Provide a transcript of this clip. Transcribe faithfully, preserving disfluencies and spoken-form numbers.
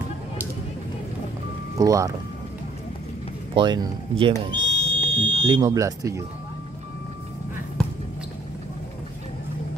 Keluar. Poin J M S lima belas tujuh.